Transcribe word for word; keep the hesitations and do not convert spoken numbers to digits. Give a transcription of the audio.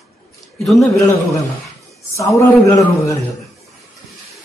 ಇದೊಂದೇ ವಿರಳ ರೋಗ ಅಲ್ಲ, ಸಾವಿರಾರು ವಿರಳ ರೋಗಗಳಿದ್ದಾವೆ.